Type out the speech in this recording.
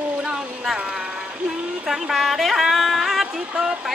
ꞌNọng đa, ꞌmứng chắng ꞌva đé hả, ꞌchí ꞌtố pay